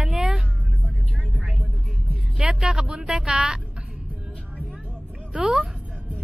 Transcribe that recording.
Lihat Kak, kebun teh Kak. Tuh.